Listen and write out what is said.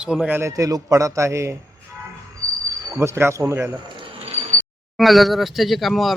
होऊन राहिला, ते लोक पडत आहे, खूपच त्रास होऊन राहिला. सांगाल दादा, रस्त्याचे कामं.